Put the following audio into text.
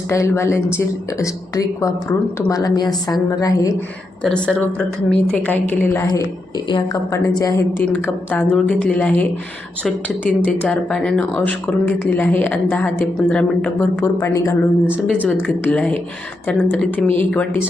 स्टाईलवाल्यांची trick वापरून तुम्हाला मी आज सांगणार आहे. तर सर्वप्रथम मी इथे काय केलेलं आहे, या कपाने जे आहे 3 कप तांदूळ घेतलेला आहे. स्वच्छ 3 ते 4 पाण्यानं वॉश करून घेतलेलं आहे आणि 10 ते 15 मिनटं भरपूर पाणी घालून असं भिजवत घेतलेलं आहे. त्यानंतर इथे मी 1 वाटी.